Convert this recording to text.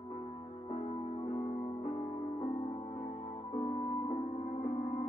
(no speech)